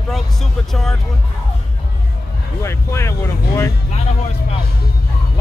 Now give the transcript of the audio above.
Stroke supercharged one. You ain't playing with them, boy. A lot of horsepower.